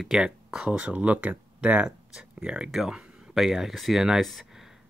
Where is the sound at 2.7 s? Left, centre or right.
Centre.